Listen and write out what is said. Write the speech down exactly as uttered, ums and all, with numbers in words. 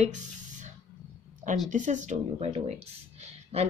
X and this is dou u by dou x. And